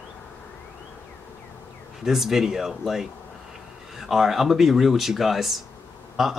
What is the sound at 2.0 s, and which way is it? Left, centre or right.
A man's voice, centre.